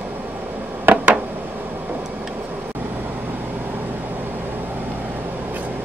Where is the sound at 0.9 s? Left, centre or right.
Right.